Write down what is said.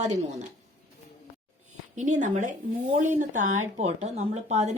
13. ഇനി നമ്മൾ മുകളിൽ നിന്ന് താഴ്പോട്ട് നമ്മൾ 16.